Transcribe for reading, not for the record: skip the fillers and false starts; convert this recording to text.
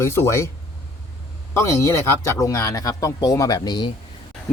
สวยๆ ต้องอย่างนี้เลยครับ จากโรงงานนะครับ ต้องโป๊มาแบบนี้